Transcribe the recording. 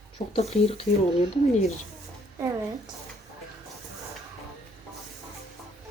Çok da kıyır kıyır oluyor, değil mi Nehir'ciğim? Evet.